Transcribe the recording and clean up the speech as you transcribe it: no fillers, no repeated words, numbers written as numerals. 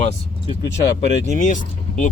Вас підключає передній міст.